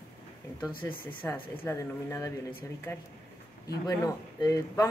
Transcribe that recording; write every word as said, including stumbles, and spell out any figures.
Entonces esa es la denominada violencia vicaria. Y bueno, eh, vamos.